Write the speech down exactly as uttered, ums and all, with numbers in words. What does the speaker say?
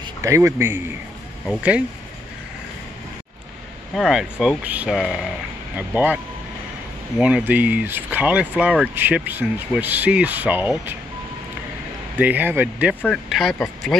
Stay with me, okay? All right, folks, uh, I bought one of these cauliflower chipsins with sea salt. They have a different type of flavor.